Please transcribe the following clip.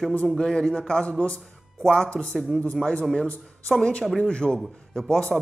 Tivemos um ganho ali na casa dos 4 segundos mais ou menos, somente abrindo o jogo. Eu posso